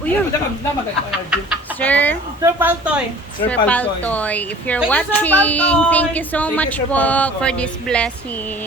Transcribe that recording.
Sir, Sir Paltoy. Sir Paltoy, if you're Thank you, Sir Paltoy. watching, thank you so much Thank you, Sir Paltoy. po for this blessing.